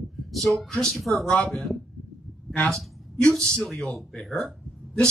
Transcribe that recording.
So Christopher Robin asked, "You silly old bear, this